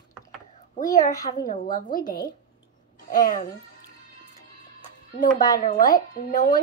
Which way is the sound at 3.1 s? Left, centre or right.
Left.